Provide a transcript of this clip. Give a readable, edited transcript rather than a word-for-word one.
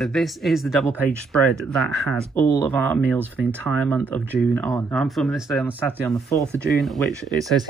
So this is the double page spread that has all of our meals for the entire month of June on. Now, I'm filming this day on the Saturday on the 4th of June, which it says